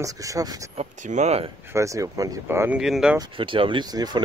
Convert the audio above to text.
Es geschafft. Optimal. Ich weiß nicht, ob man hier baden gehen darf. Ich würde ja am liebsten hier von